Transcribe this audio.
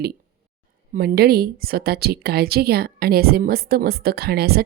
मंडळी, स्वतःची काळजी घ्या आणि असे मस्त मस्त खाण्यासाठी.